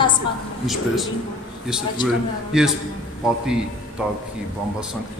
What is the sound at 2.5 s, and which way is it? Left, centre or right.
Speech, centre.